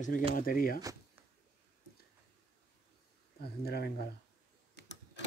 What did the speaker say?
Si me queda batería para encender la bengala.